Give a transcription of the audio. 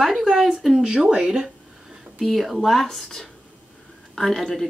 Glad you guys enjoyed the last unedited.